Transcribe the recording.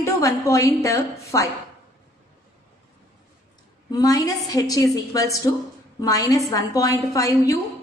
Into 1.5 minus h is equals to minus 1.5 u.